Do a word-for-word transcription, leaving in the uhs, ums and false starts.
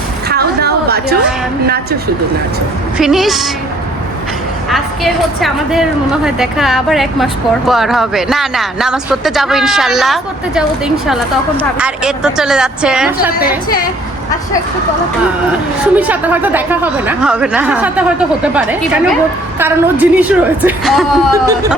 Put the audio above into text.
খাও দাও বাঁচো, নাচো শুধু নাচো। ফিনিশ। আজকে হচ্ছে আমাদের মনে হয় দেখা আবার এক মাস পর পর হবে। না না, নামাজ পড়তে যাবো ইনশাল্লাহ। করতে যাবো তো ইনশাল্লাহ, তখন ভাবি। আর এ তো চলে যাচ্ছে। আমার সাথে আচ্ছা একটু কথা সুমির সাথে হয়তো দেখা হবে না, হবে না। আমার সাথে হয়তো হতে পারে। কেন? কারণ ওর জিনিস রয়েছে।